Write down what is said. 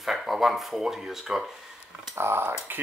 In fact, my 140 has got